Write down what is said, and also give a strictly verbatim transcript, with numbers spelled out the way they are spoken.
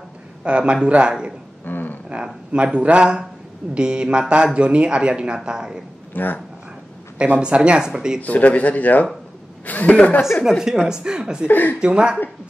uh, Madura gitu. Hmm. Nah, Madura di mata Joni Ariadinata gitu. Nah, tema besarnya seperti itu. Sudah bisa dijawab? Belum, Mas, nanti Mas. Masih. Cuma